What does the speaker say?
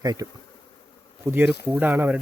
കയറ്റും. പുതിയൊരു കൂടാണ് അവരുടെ.